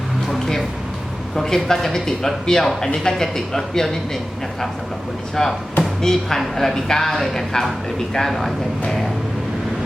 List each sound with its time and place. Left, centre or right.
0.3 s a sound: centre
1.4 s speech: centre
5.4 s a man's voice: centre